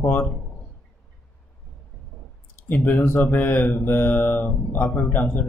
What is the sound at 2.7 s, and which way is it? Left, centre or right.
Speech, left.